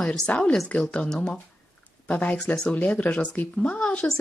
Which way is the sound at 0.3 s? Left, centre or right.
Centre.